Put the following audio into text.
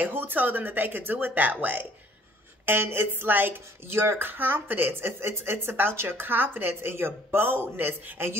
Who told them that they could do it that way? And it's like your confidence. It's about your confidence and your boldness, and you